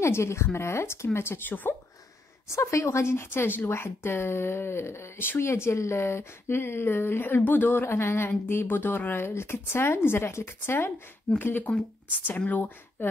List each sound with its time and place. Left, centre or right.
0.0 s speech: left
1.5 s speech: left
2.4 s speech: left
7.9 s speech: left
11.2 s speech: left